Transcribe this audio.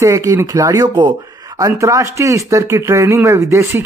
है कि इन खिलाड़ियों को अंतर्राष्ट्रीय स्तर की ट्रेनिंग में विदेशी।